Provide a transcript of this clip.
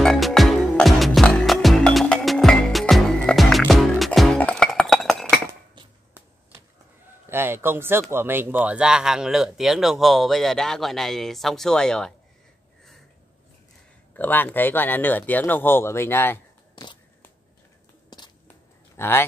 Đây, công sức của mình bỏ ra hàng nửa tiếng đồng hồ bây giờ đã gọi là xong xuôi rồi. Các bạn thấy gọi là nửa tiếng đồng hồ của mình đây. Đấy.